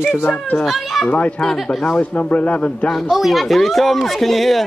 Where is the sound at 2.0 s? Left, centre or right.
Left.